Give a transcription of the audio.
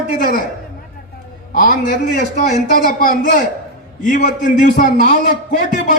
ಕೊಟ್ಟಿದ್ದಾರೆ. ಆ ನೆರಳು ಎಷ್ಟ ಎಂತದಪ್ಪ ಅಂದ್ರೆ, ಇವತ್ತಿನ ದಿವಸ 4 ಕೋಟಿ.